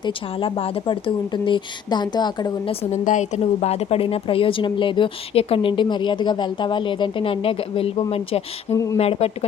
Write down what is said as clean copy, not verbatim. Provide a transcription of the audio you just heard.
చాలా బాధపడుతూ ఉంటుంది. దాంతో అక్కడ ఉన్న సునంద అయితే నువ్వు బాధపడిన ప్రయోజనం లేదు, ఇక్కడ నుండి మర్యాదగా వెళ్తావా లేదంటే నన్నే వెళ్ళిపోమని మెడపట్టుకుని.